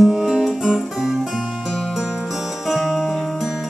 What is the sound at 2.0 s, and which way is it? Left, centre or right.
Music, centre.